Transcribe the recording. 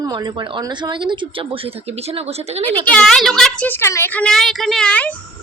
মনে পড়ে। অন্য সময় কিন্তু চুপচাপ বসে থাকে, বিছানা গোছাতে গেলে এদিকে আয়, লুকাচ্ছিস কেন? এখানে আয়, এখানে আয়।